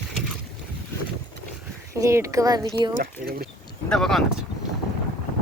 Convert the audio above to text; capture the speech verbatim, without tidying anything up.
இது எடுக்கவா வீடியோ? இந்த பக்கம் வந்துருச்சு.